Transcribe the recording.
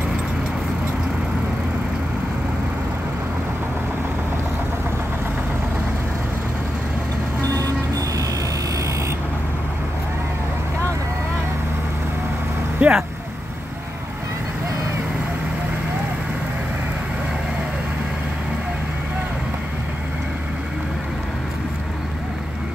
Yeah.